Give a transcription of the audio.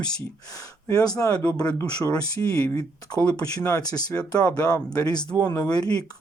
Русі. Ну, я знаю добре душу Росії, від коли починаються свята, да, Різдво, Новий рік.